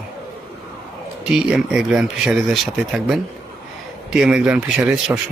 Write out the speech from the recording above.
TM agro and ফিশারিজের সাথেই থাকবেন। TM agro and fisheries সবসময়।